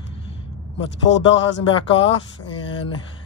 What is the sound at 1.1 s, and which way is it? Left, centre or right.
Speech, left.